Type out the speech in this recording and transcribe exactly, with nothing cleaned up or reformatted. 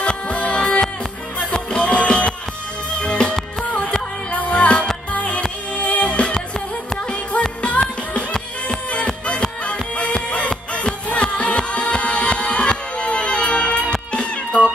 เข้าใจแล้วว่ามันไม่ดีแต่เช็ดใจคนน้อยอย่างนี้ สุดท้าย ก็